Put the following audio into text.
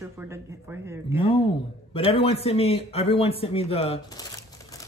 For her. No, but everyone sent me the.